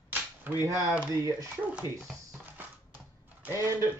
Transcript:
We have the Showcase and